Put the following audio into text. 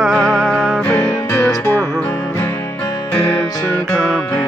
Life in this world is soon coming.